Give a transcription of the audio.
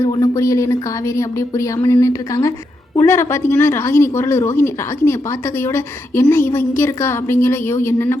ஒன்றும் புரியலேன்னு காவேரி அப்படியே புரியாமல் நின்றுட்டு இருக்காங்க. உள்ளார பார்த்தீங்கன்னா ராகினி குரல், ராகினியை பார்த்த கையோட என்ன இவ இங்கே இருக்கா அப்படிங்கிற, ஐயோ என்னென்ன.